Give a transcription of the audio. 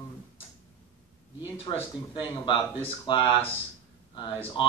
The interesting thing about this class is